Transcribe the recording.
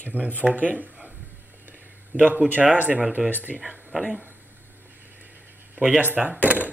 Que me enfoque. 2 cucharadas de maltodextrina, ¿vale? Pues ya está.